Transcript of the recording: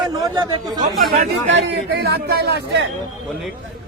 ನೋಡ್ಲೇಬೇಕು. ಅಧಿಕಾರಿ ಕೈಲಿ ಆಗ್ತಾ ಇಲ್ಲ ಅಷ್ಟೇ.